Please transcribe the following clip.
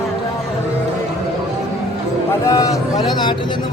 പല പല നാട്ടിൽ നിന്നും.